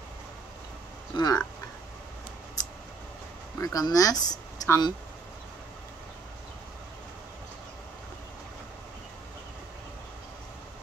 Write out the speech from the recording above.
Work on this tongue.